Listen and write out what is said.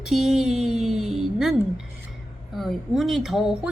띠는 운이 더